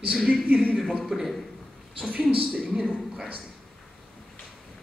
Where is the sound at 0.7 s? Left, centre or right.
Centre.